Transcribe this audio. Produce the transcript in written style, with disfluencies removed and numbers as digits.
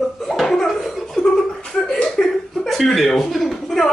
2-0.